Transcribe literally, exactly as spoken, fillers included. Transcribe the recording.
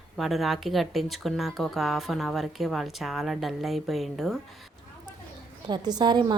వాడు రాఖీ కట్టించుకున్నాక ఒక half an అవర్కి వాళ్ళు చాలా డల్ అయిపోయిండు. ప్రతిసారి మా.